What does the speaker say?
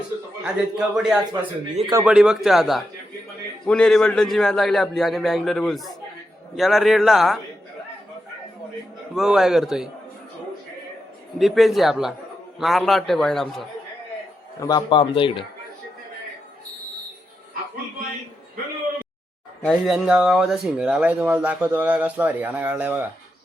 आज आहेत कबड्डी. आजपासून ही कबड्डी बघतोय आता. पुणेरी पलटणची मॅच लागली आपली आणि बँगलोर बुल्स. याला रेडला. बघू काय करतोय. डिफेन्स आहे आपला. मारला वाटतंय पॉईंट आमचा. बाप्पा आमचा इकडे. काही गावाचा सिंगर आलाय, तुम्हाला दाखवतो बघा. कसला भारी गाणं काढलाय बघा.